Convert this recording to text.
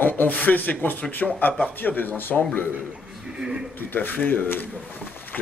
On fait ces constructions à partir des ensembles tout à fait.